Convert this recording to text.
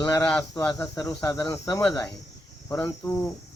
घालणारा असतो असा सर्वसाधारण समज आहे, परंतु.